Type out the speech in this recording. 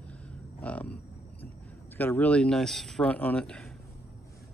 It's got a really nice front on it.